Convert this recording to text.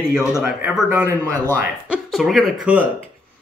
Video that I've ever done in my life. So we're gonna cook.